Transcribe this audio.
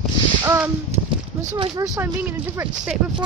This is my first time being in a different state before.